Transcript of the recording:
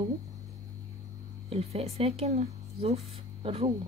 الفاء ساكنة، ظف الرو.